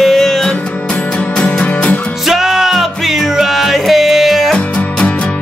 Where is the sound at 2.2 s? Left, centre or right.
Centre.